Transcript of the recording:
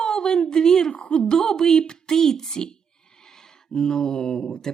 Повен двір худоби і птиці. Ну,